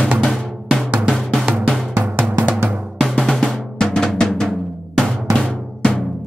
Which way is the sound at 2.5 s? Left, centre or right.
Right.